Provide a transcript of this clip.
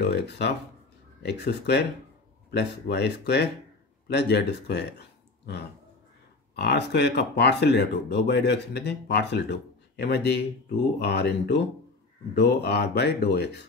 Do x of x square plus y square plus z square. R square యొక్క partial derivative do by do x అంటే partial derivative ఏమైంది? Two r into do r by do x.